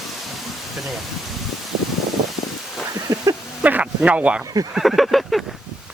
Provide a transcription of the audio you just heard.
เป็นยังไง ไม่ขัดเงากว่าครับ